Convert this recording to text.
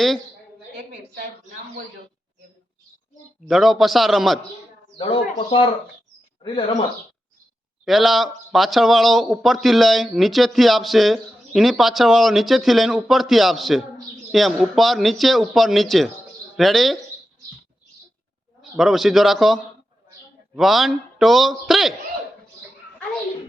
એક મિનિટ સાહેબ, નામ બોલજો. દડો પસાર રમત. દડો પસાર રિલે રમત. પહેલા પાછળવાળો ઉપરથી લઈ નીચેથી આપશે, એની પાછળવાળો નીચેથી લઈને ઉપરથી આપશે. એમ ઉપર નીચે ઉપર નીચે. રેડી? બરોબર, સીધો રાખો. 1 2 3.